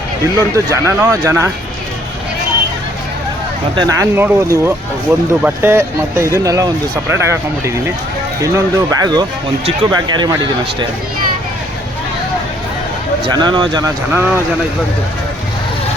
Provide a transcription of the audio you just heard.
ಇಲ್ಲಂತೂ ಜನನೋ ಜನ. ಮತ್ತು ನಾನು ನೋಡುವ ನೀವು ಒಂದು ಬಟ್ಟೆ ಮತ್ತು ಇದನ್ನೆಲ್ಲ ಒಂದು ಸಪ್ರೇಟಾಗಿ ಹಾಕೊಂಡ್ಬಿಟ್ಟಿದ್ದೀನಿ. ಇನ್ನೊಂದು ಬ್ಯಾಗು, ಒಂದು ಚಿಕ್ಕ ಬ್ಯಾಗ್ ಕ್ಯಾರಿ ಮಾಡಿದ್ದೀನಿ ಅಷ್ಟೇ. ಜನನೋ ಜನ, ಜನನೋ ಜನ ಇಲ್ಲಂತೂ.